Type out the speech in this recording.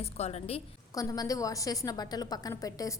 వేసుకోవాలండి. కొంతమంది వాష్ చేసిన బట్టలు పక్కన పెట్టేస్తూ.